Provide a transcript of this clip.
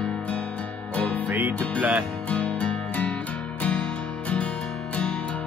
Or fade to black.